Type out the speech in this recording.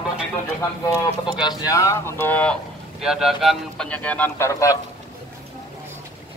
Untuk ditunjukkan ke petugasnya untuk diadakan penyekenan barcode.